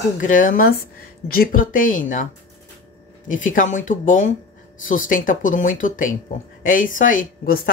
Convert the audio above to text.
Gramas de proteína. E fica muito bom, sustenta por muito tempo. É isso aí. Gostaram?